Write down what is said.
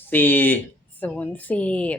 4 04